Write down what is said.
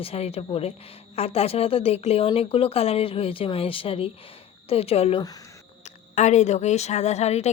শাড়িটা পরে। আর তাছাড়া তো দেখলে অনেকগুলো কালারের হয়েছে মায়ের শাড়ি। তো চলো, আর এই দেখো এই সাদা শাড়িটা।